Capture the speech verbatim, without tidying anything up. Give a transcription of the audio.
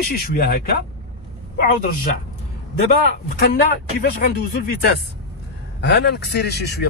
شي شوية هكا وعاود رجع. دابا بقى لنا كيفاش غندوزو ال vitesse. هانا نكسيري شي شوية.